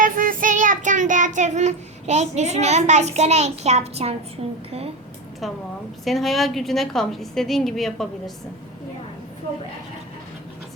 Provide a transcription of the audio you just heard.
Tarafını sarı yapacağım, diğer tarafını renk düşünüyorum. Başka renk yapacağım çünkü. Tamam. Senin hayal gücüne kalmış. İstediğin gibi yapabilirsin. Yani.